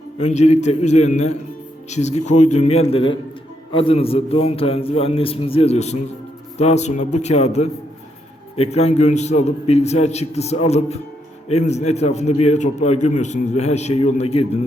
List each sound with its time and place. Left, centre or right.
0.2 s a man's voice: left